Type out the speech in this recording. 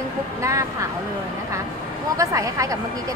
ปุ๊บหน้าขาวเลยนะคะม่วงก็ใส่คล้ายๆกับเมื่อกี้จะ